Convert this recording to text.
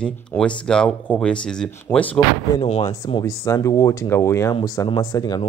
Weesigako bwesizi, weesiga okuva eno wansi mu bisambi wooti nga weeyambusa nomassage nga.